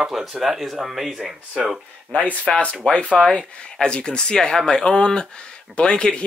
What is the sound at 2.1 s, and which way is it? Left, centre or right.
Speech, left.